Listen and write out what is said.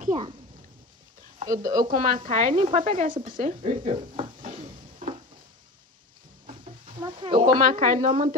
Aqui, ó. Eu como a carne, pode pegar essa pra você? Eita. Eu como a carne, dou uma.